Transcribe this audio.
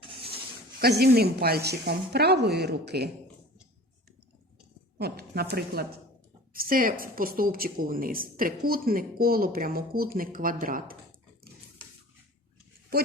Вказівним пальчиком правої руки, от, наприклад, все по стовпчику вниз. Трикутник, коло, прямокутник, квадрат.